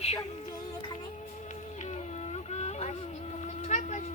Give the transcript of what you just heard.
আমি যেই এখানে।